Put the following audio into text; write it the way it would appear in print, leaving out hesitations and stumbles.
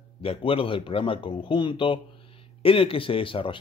De acuerdos del programa conjunto en el que se desarrolla.